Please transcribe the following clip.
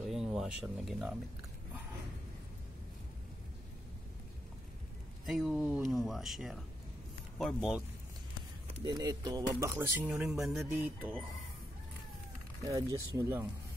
So, yun yung washer na ginamit ko. Ayun yung washer or bolt. Then ito, babaklasin nyo rin banda dito. I-adjust nyo lang.